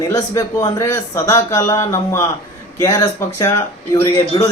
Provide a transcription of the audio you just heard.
ನಿಲ್ಲಿಸಬೇಕು ಅಂದರೆ ಸದಾಕಾಲ ನಮ್ಮ KRS ಪಕ್ಷ ಇವರಿಗೆ ಬಿಡೋದಿಲ್ಲ.